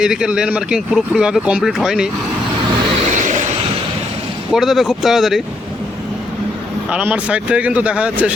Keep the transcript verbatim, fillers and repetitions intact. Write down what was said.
এদিকে lane marking পুরোপুরিভাবে complete হয়নি, করে দেবে খুব তাড়াতাড়ি। আর আমার সাইড থেকে কিন্তু দেখা যাচ্ছে।